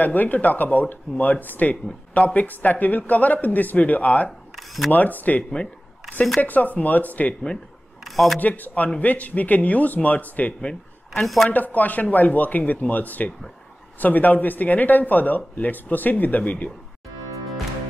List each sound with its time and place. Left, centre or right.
0.0 s speech: left
4.6 s mechanisms: centre
4.9 s speech: left
6.4 s speech: left
8.0 s a sound: centre
8.4 s speech: left
10.6 s a sound: centre
11.4 s speech: left